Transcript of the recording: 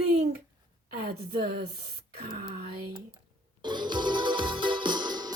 At the sky.